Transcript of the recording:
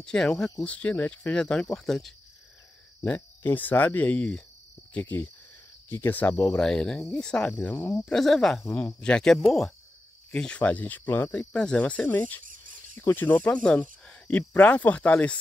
É um recurso genético vegetal importante, né? Quem sabe aí o que essa abóbora é, né? Ninguém sabe, né? Vamos preservar, já que é boa. O que a gente faz? A gente planta e preserva a semente e continua plantando. E para fortalecer